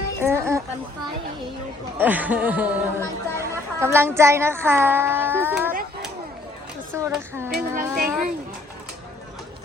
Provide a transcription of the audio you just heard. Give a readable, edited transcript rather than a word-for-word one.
เออเออ ปั่นไฟอยู่ก่อน กำลังใจนะคะ สู้ๆนะคะ เป็นกำลังใจให้